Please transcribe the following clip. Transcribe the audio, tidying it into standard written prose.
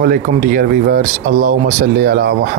Alaikum dear viewers, Allahumma salli ala.